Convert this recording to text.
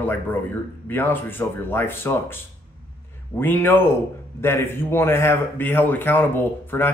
Like, bro, be honest with yourself, your life sucks. We know that if you want to be held accountable for not